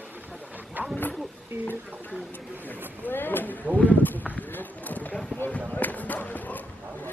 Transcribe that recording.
안구 19.